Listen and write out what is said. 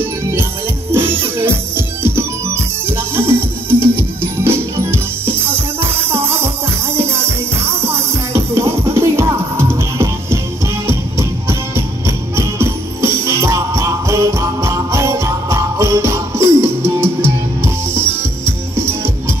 หลับไปแล้ว หลับแล้ว เอาแต่บ้านต่อครับผมจากให้ในงานเพลงขาวฟันแดงสวงสันติว่า บาบาโอบาบาโอบาบาโอบา